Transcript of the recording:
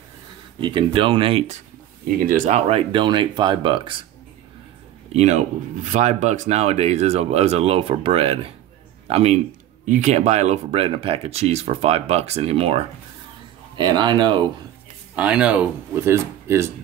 You can donate. You can just outright donate $5. You know, $5 nowadays is a loaf of bread. I mean, you can't buy a loaf of bread and a pack of cheese for $5 anymore. And I know with his